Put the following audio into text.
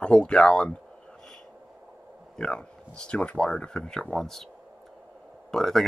A whole gallon, you know, it's too much water to finish at once. But I think